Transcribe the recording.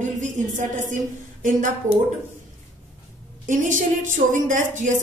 We insert a SIM in the port. Initially it's showing that GSO.